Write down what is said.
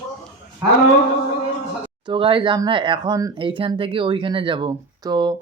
Hello. তো guys, আমরা এখন এইখান থেকে ওইখানে যাব। তো।